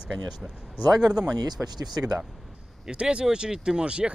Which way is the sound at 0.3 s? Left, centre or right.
Centre.